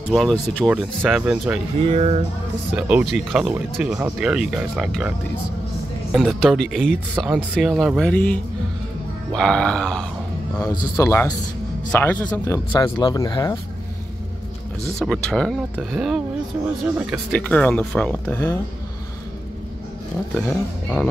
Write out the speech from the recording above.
As well as the Jordan 7s right here. This is an OG colorway too. How dare you guys not grab these? And the 38s on sale already? Wow. Is this the last size or something? Size 11.5? Is this a return? What the hell? Is there like a sticker on the front? What the hell? What the hell? I don't know.